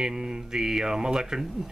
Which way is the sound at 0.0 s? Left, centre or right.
Right.